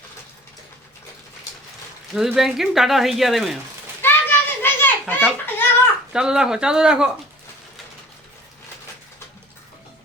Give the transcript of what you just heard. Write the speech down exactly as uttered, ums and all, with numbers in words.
રવિબેન, કેમ ટાટા થઈ ગયા તમે? હા, ચાલો ચાલુ રાખો, ચાલુ રાખો.